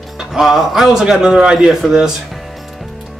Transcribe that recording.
I also got another idea for this.